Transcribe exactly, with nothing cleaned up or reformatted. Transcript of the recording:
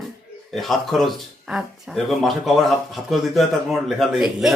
এই হাত খরচ। আচ্ছা। এরকম মাসে কবার হাত হাত খরচ দিতে হয়, তার কোনো লেখা নেই।